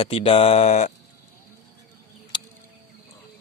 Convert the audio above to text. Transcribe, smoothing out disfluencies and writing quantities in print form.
Tidak.